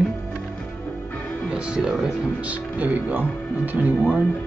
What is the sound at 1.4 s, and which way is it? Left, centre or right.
Music, centre.